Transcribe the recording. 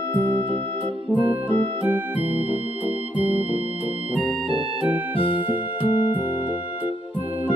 (no speech)